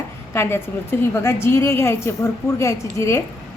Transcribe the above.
कांद्याचं मिरची. ही बघा, जिरे घ्यायचे, भरपूर घ्यायचे जिरे.